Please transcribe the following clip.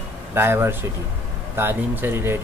Diversity, तालीम से related.